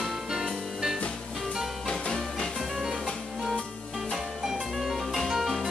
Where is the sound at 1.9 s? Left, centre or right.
Centre.